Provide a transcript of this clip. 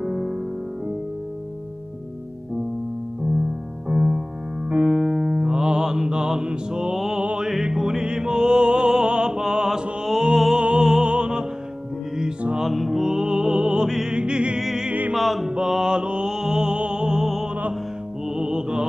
Dandan soy kunimo apason, bisan tubig di magbalon.